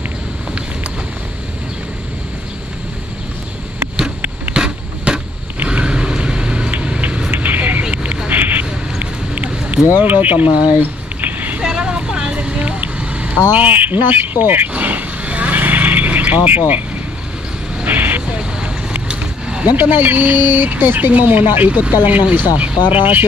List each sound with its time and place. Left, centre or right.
4.6 s a sound: centre
5.7 s vehicle: centre
7.2 s vehicle: right
8.3 s a sound: right
9.9 s speech: right
11.6 s vehicle: centre
13.5 s speech: right
14.7 s neigh: right
17.8 s vehicle: right
19.0 s speech: right